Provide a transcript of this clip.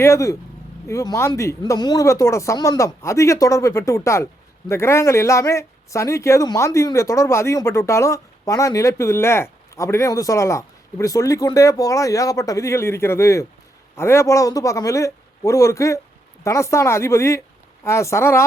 கேது, மாந்தி இந்த 3 பேர்த்தோட சம்பந்தம் அதிக தொடர்பை பெற்றுவிட்டால், இந்த கிரகங்கள் எல்லாமே சனி கேது மாந்தியினுடைய தொடர்பு அதிகம் பெற்றுவிட்டாலும் பணம் நிலைப்பதில்லை அப்படின்னே வந்து சொல்லலாம். இப்படி சொல்லிக்கொண்டே போகலாம், ஏகப்பட்ட விதிகள் இருக்கிறது. அதே போல் வந்து பார்க்கும்போது ஒருவருக்கு தனஸ்தான அதிபதி சரரா.